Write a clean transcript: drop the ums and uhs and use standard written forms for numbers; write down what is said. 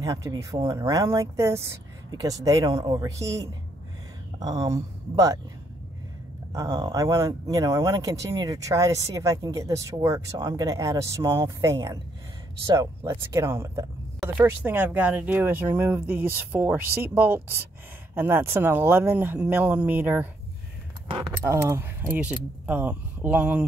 Have to be fooling around like this because they don't overheat. But I want to continue to try to see if I can get this to work, so I'm going to add a small fan. So let's get on with it. The first thing I've got to do is remove these four seat bolts, and that's an 11 millimeter. I use a long